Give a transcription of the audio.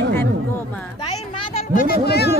And Goma.